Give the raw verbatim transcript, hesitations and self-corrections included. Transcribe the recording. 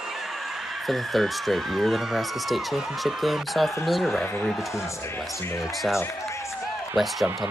For the third straight year, the Nebraska State Championship game saw a familiar rivalry between Millard West and Millard South. West jumped on